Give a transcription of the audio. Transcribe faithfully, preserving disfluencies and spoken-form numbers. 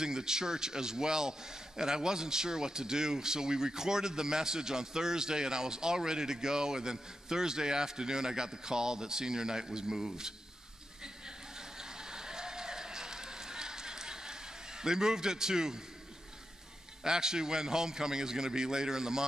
The church as well, and I wasn't sure what to do, so we recorded the message on Thursday, and I was all ready to go, and then Thursday afternoon I got the call that senior night was moved. They moved it to actually when homecoming is gonna be later in the month.